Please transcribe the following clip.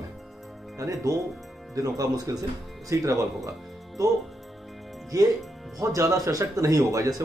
यानी 2 दिनों का मुश्किल से सी ट्रेवल होगा। तो ये बहुत ज़्यादा सशक्त नहीं होगा। जैसे।